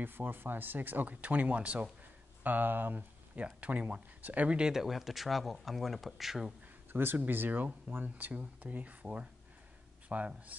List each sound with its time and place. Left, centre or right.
0.0 s speech: right; by 6.5 s centre
6.9 s speech: right